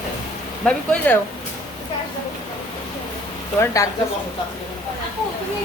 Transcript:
ভাবি কই যাও? তোমার ডাক।